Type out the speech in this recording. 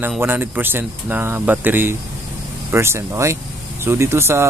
Ng 100% na battery percent, okay? So dito sa